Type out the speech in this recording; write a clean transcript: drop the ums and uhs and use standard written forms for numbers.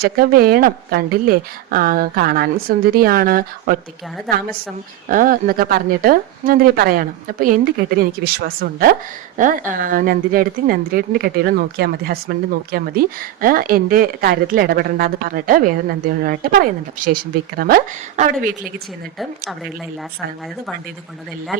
കുറച്ചൊക്കെ വേണം, കണ്ടില്ലേ, കാണാൻ സുന്ദരിയാണ്, ഒറ്റയ്ക്കാണ് താമസം എന്നൊക്കെ പറഞ്ഞിട്ട് നന്ദിനി പറയാണ്. അപ്പോൾ എന്റെ കെട്ടിന് എനിക്ക് വിശ്വാസമുണ്ട്, നന്ദിനി അടുത്ത് നന്ദിനിയേട്ടന്റെ കെട്ടിനെ നോക്കിയാൽ മതി, ഹസ്ബൻഡിനെ നോക്കിയാൽ മതി, എന്റെ കാര്യത്തിൽ ഇടപെടണ്ടെന്ന് പറഞ്ഞിട്ട് വേറെ നന്ദിനിയായിട്ട് പറയുന്നുണ്ട്. ശേഷം വിക്രം അവിടെ വീട്ടിലേക്ക് ചെന്നിട്ട് അവിടെയുള്ള എല്ലാ സാധനങ്ങളും, അതായത് വണ്ടിയിൽ നിന്ന് കൊണ്ടുവന്ന എല്ലാ